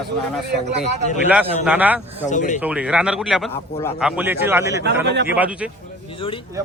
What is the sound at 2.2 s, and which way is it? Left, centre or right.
Speech, left.